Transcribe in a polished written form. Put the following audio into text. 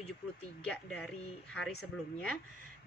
73 dari hari sebelumnya.